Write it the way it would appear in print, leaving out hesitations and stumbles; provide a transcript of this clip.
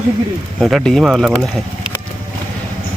এটা ডিম আওলা মনে হয়।